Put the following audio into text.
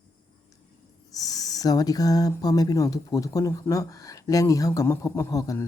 สวัสดีครับพ่อแม่พี่น้องทุกผู้ทุกคนนะครับเนาะแลงนี้เฮากลับมาพบมาพ้อกัน